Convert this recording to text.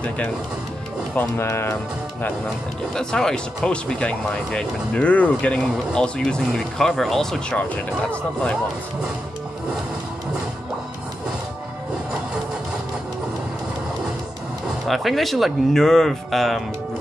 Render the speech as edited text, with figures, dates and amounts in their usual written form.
Again from that, and that's how I supposed to be getting my engagement. No, getting also using recover, also charge it. That's not what I want. I think they should like nerf.